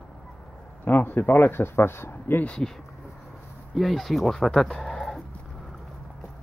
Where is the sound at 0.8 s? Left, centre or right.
Left.